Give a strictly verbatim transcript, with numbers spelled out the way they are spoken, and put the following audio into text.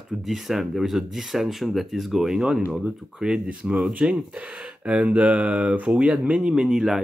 To descend. There is a descension that is going on in order to create this merging. And uh, for we had many, many lives.